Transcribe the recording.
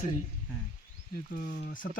एक 70.